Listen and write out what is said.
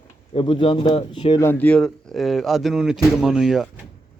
Ebu Can da şeyle diyor, adını unutuyorum onun ya.